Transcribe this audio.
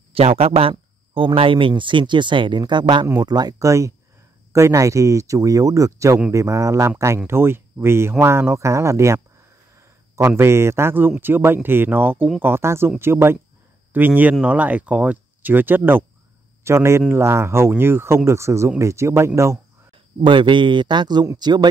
Chào các bạn, hôm nay mình xin chia sẻ đến các bạn một loại cây. Cây này thì chủ yếu được trồng để mà làm cảnh thôi, vì hoa nó khá là đẹp. Còn về tác dụng chữa bệnh thì nó cũng có tác dụng chữa bệnh, tuy nhiên nó lại có chứa chất độc, cho nên là hầu như không được sử dụng để chữa bệnh đâu. Bởi vì tác dụng chữa bệnh.